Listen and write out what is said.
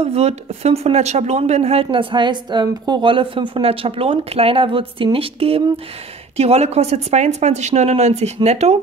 Wird 500 Schablonen beinhalten, das heißt pro Rolle 500 Schablonen. Kleiner wird es die nicht geben. Die Rolle kostet 22,99 netto.